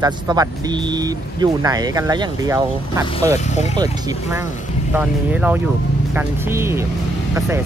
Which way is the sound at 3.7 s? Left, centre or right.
Centre.